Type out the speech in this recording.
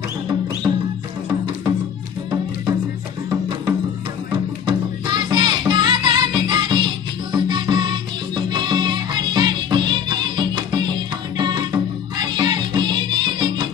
(no speech)